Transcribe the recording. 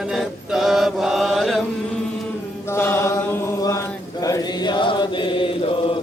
കനത്ത ഭാരം താങ്ങുവാൻ കഴിയാതെ.